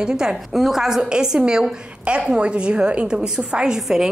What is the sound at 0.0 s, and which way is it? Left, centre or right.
A woman's voice, centre.